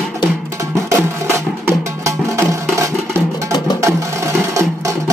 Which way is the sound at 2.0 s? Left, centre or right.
Right.